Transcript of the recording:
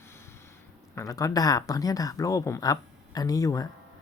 แล้วก็ดาบตอนนี้ดาบโล่ผมอัพอันนี้อยู่ฮะ